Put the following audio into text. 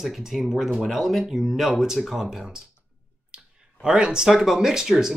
That contain more than one element, you know it's a compound. All right, let's talk about mixtures. A